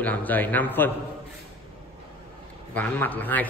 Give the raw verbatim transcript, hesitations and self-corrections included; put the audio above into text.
Làm dày năm phân, ván mặt là hai.